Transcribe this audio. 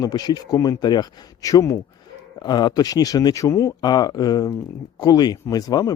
Напишіть в коментарях, чому. А точніше, не чому, а коли ми з вами.